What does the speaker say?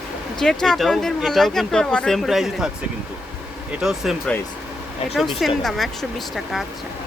যেটা আপনাদের ভালো লাগে আপনারা এটাও কিন্তু আপু সেম অর্ডার করে ফেলেন। প্রাইসই থাকছে কিন্তু, এটাও সেম প্রাইস। এটাও সেম দাম 120 টাকা। আচ্ছা।